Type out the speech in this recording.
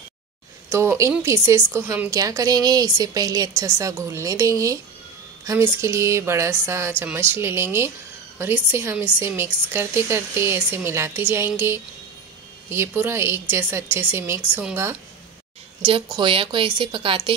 तो इन पीसेस को हम क्या करेंगे, इसे पहले अच्छा सा घोलने देंगे। हम इसके लिए बड़ा सा चम्मच ले लेंगे और इससे हम इसे मिक्स करते करते ऐसे मिलाते जाएंगे। ये पूरा एक जैसा अच्छे से मिक्स होगा। जब खोया को ऐसे पकाते